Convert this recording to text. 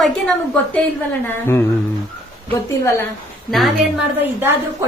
ಬಗ್ಗೆ ನಮಗ್ ಗೊತ್ತೇ ಇಲ್ವಲ್ಲಣ್ಣ. ಹ್ಮ್ ಹ್ಮ್ ಹ್ಮ್ ಗೊತ್ತಿಲ್ವಲ್ಲ, ನಾವೇನ್ ಮಾಡ್ದೋ ಇದಾದ್ರೂ.